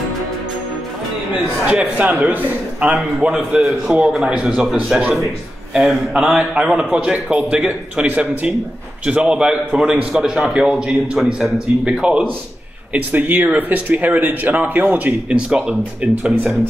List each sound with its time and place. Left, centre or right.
1.7 s a man's voice: centre
5.8 s a man's voice: centre; by 15.1 s right
15.2 s a man's voice: centre